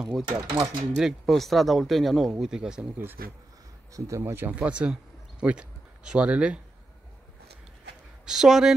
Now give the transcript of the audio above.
Uite, acum suntem direct pe strada Oltenia Nouă. Uite, ca să nu crezi că suntem aici în față. Uite, soarele. Soarele.